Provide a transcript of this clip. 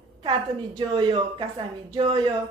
Kartonijoyo, Kasawijoyo.